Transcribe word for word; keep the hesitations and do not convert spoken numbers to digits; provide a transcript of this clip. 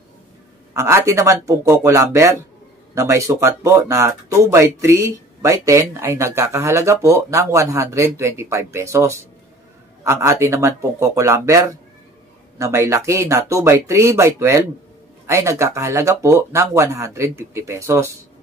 Ang atin naman pong coco lumber na may sukat po na two by three by ten ay nagkakahalaga po ng one hundred twenty-five pesos. Ang atin naman pong coco lumber na may laki na two by three by twelve ay nagkakahalaga po ng one hundred fifty pesos.